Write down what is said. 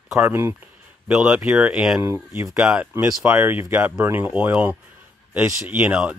carbon buildup here, and you've got misfire, you've got burning oil. It's, you know,